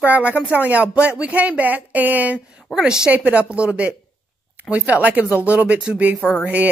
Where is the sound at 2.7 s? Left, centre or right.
Centre.